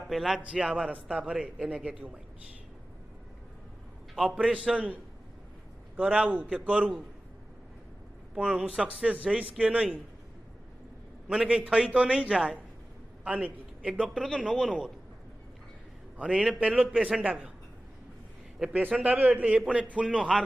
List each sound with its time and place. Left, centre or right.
0.1 s a man's voice: centre
0.4 s a man's voice: centre
4.1 s a man's voice: centre
8.4 s a man's voice: centre
11.2 s a man's voice: centre
14.1 s speech: centre
14.6 s a man's voice: centre
16.2 s a man's voice: centre
18.7 s a man's voice: centre
20.3 s a man's voice: centre